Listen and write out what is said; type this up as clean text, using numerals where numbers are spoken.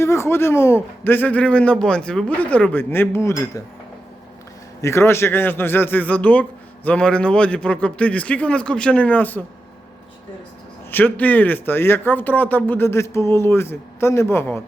І виходимо 10 гривень на банці. Ви будете робити? Не будете. І краще, звісно, взяти цей задок, замаринувати і прокоптити. І скільки в нас копчене м'ясо? 400. 400. І яка втрата буде десь по волозі? Та небагато.